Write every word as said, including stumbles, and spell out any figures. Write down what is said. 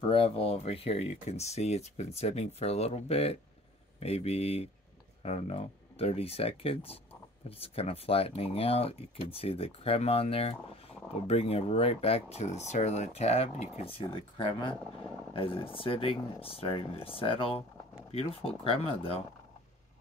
Breville over here, you can see it's been sitting for a little bit, maybe, I don't know, thirty seconds, but it's kind of flattening out. You can see the crema on there. We'll bring it right back to the Serla tab. You can see the crema as it's sitting, it's starting to settle. Beautiful crema though.